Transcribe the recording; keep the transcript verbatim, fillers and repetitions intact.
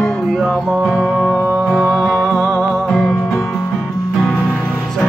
আমার।